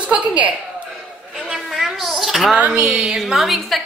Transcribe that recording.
Who's cooking it? Mommy. Mommy. Is mommy expecting?